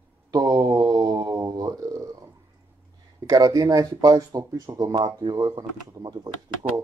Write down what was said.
Η καραντίνα έχει πάει στο πίσω δωμάτιο, έχω ένα πίσω δωμάτιο βοηθητικό.